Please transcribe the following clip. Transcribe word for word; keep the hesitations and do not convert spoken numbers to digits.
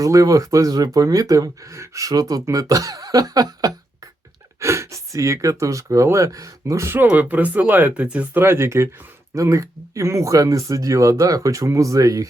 Можливо, хтось вже помітив, що тут не так з цією катушкою. Але ну що ви присилаєте ці страдіки? На них і муха не сиділа, да? Хоч в музей їх.